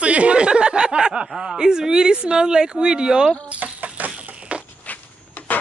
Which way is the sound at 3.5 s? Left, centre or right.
Right.